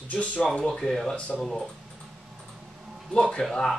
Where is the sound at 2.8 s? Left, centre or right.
Centre.